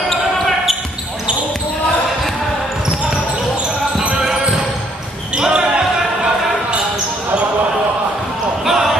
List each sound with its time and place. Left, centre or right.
5.3 s basketball bounce: centre
8.6 s basketball bounce: centre